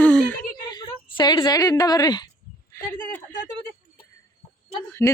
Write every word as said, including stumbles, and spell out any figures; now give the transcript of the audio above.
Side ಸೈಡಿಂದ ಬರ್ರಿ.